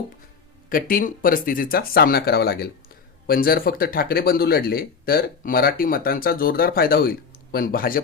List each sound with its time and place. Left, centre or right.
0.7 s speech: left